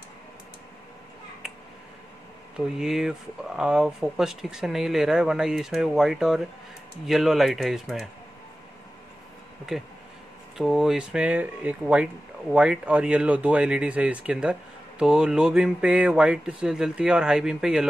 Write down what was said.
तो ये फोकस ठीक से नहीं ले रहा है, वरना ये इसमें वाइट और येलो लाइट है इसमें। ओके, तो इसमें एक वाइट और येलो दो एलईडीज है इसके अंदर। तो लो बीम पे वाइट से जलती है और हाई बीम पे येलो।